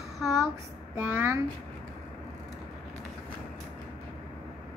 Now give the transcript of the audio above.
Hugs them.